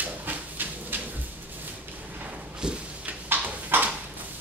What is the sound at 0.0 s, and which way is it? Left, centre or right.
Dog, right.